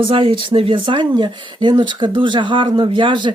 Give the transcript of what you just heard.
Мозаїчне в'язання. Леночка дуже гарно в'яже.